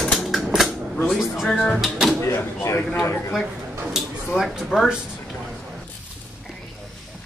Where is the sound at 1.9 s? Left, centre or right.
Centre.